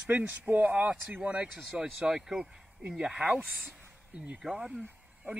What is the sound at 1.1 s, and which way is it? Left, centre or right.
Frog, right.